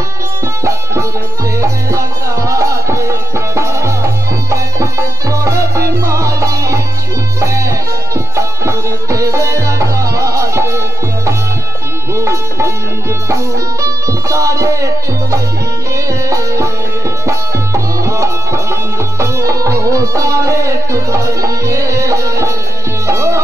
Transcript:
सतगुरु तेरा काज करा। 35 करोड़ बीमारी छूटे, सतगुरु तेरा काज करा। वो बंद तू सारे छुड़वाइए, हाँ, बंद तू सारे छुड़वाइए।